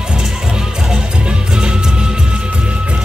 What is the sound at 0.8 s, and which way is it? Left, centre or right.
Music, centre.